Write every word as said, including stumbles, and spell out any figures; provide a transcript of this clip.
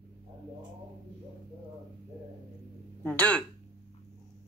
Deux.